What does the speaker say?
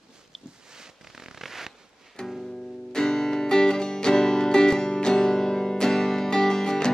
(no speech)